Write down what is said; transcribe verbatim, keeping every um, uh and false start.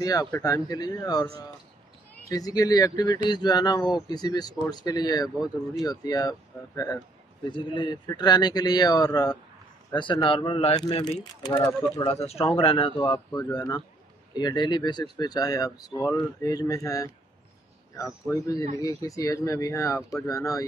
आपके टाइम के लिए। और फिज़िकली एक्टिविटीज़ जो है ना, वो किसी भी स्पोर्ट्स के लिए बहुत ज़रूरी होती है, फिज़िकली फ़िट रहने के लिए। और वैसे नॉर्मल लाइफ में भी अगर आपको थोड़ा सा स्ट्रॉन्ग रहना है तो आपको जो है ना ये डेली बेसिस पे, चाहे आप स्मॉल एज में हैं या कोई भी ज़िंदगी किसी एज में भी हैं, आपको जो है ना।